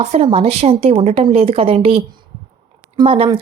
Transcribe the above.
అసలు మనశ్శాంతి ఉండటం లేదు కదండి. మనం.